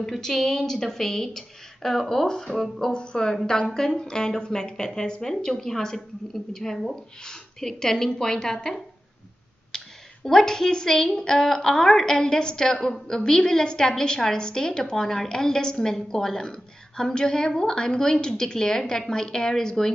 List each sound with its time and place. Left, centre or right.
0.2 s a woman's voice: centre
2.2 s speech: centre
2.5 s a woman's voice: centre
2.9 s a woman's voice: left
9.7 s a sound: centre
10.2 s a woman's voice: centre